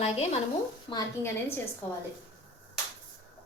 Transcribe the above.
అలాగే మనము మార్కింగ్ అనేది చేసుకోవాలి.